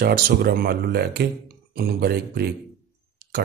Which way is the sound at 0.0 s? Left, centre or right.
Right.